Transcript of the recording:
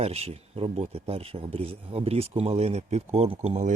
Перші роботи, першу обрізку малини, підкормку малини.